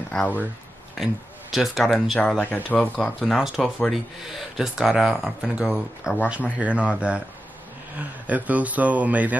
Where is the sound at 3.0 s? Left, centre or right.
Centre.